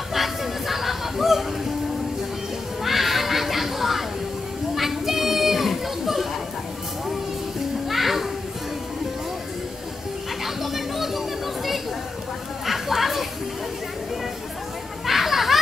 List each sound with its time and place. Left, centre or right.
0.1 s music: centre
2.8 s a sound: centre
4.7 s children playing: centre
7.9 s music: centre
10.4 s a sound: centre
12.6 s chatter: centre
15.0 s children playing: centre